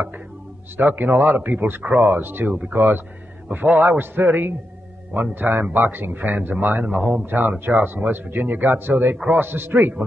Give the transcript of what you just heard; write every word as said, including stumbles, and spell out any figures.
Stuck in a lot of people's craws, too, because before I was thirty, one-time boxing fans of mine in my hometown of Charleston, West Virginia, got so they'd cross the street when